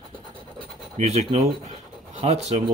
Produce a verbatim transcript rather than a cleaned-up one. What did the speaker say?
Music note, hot cymbal.